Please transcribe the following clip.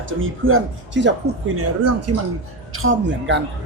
จะมีเพื่อนที่จะพูดคุยในเรื่องที่มันชอบเหมือนกัน